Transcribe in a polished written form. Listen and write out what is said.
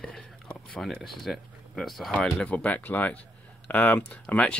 Can't find it. This is it. That's the high level backlight. I'm actually